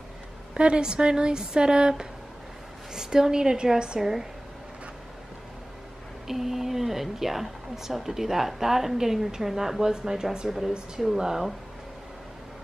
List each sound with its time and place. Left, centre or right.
0.6 s a woman's voice: right
4.0 s speech: centre
6.2 s a woman's voice: centre